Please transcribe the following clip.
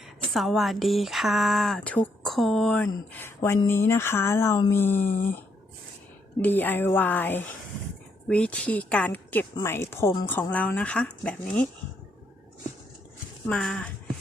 สวัสดีค่ะทุกคน วันนี้นะคะเรามี DIY วิธีการเก็บไหมพรมของเรานะคะ แบบนี้ มา